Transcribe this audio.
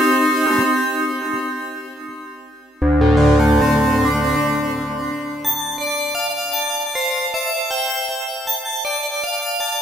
(no speech)